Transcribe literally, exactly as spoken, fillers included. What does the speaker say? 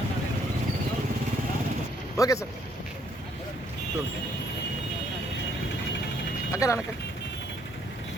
Okay sir. అక్క రానక్క.